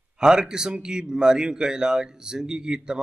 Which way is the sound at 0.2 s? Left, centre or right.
Centre.